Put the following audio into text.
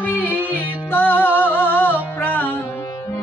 প্রাণ।